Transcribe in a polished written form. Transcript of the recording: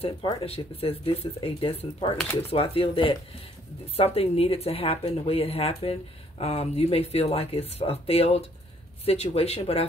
Partnership. It says this is a destined partnership. So I feel that something needed to happen the way it happened. You may feel like it's a failed situation, but I